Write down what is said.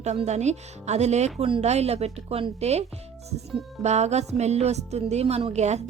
దాన్ని. అది లేకుండా ఇలా పెట్టుకుంటే బాగా స్మెల్ వస్తుంది. మనం గ్యాస్.